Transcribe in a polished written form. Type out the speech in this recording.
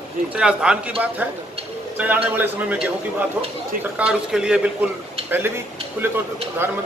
चाहे आज धान की बात है, चाहे आने वाले समय में गेहूं की बात हो, सरकार उसके लिए बिल्कुल पहले भी खुले तौर पर प्रधानमंत्री।